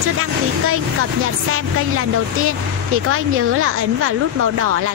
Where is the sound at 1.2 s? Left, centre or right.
Right.